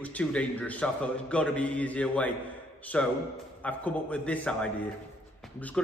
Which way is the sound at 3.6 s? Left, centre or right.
Centre.